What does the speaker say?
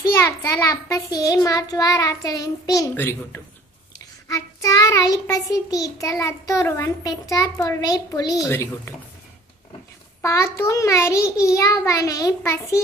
ஆற்றல் அப்பசியை மாற்றுவார் ஆற்றலின் பின். Very good. அற்றார் அழிப்பசி தீர்த்தல் அத்தொருவன் பெற்றார் பொருளை புலி. Very good. பாத்தூன் மறி இயாவனை பசி.